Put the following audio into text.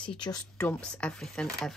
He just dumps everything.